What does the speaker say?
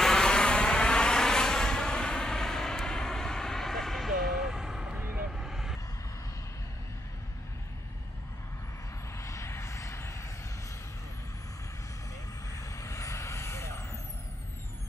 Testing the.